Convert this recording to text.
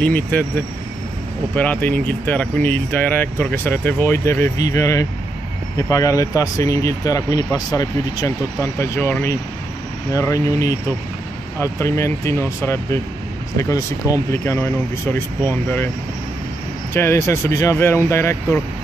Limited operata in Inghilterra, quindi il director, che sarete voi, deve vivere e pagare le tasse in Inghilterra, quindi passare più di 180 giorni nel Regno Unito, altrimenti non sarebbe, le cose si complicano e non vi so rispondere. Cioè, nel senso, bisogna avere un director.